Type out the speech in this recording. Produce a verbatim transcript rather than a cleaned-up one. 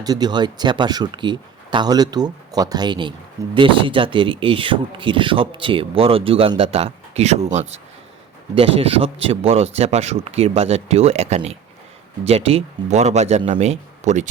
যদি হয় চেপা শুটকি, তাহলে তো কথাই নেই। দেশি জাতের এই শুটকির সবচেয়ে বড় যোগানদাতা কিশোরগঞ্জ। দেশের সবচেয়ে বড় চেপা শুটকির বাজারটিও এখানে, যেটি বড়বাজার নামে পরিচিত।